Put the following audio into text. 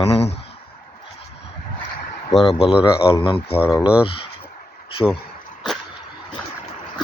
Bu arabalara alınan paralar çox.